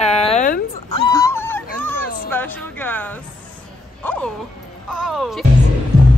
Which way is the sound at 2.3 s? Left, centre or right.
Centre.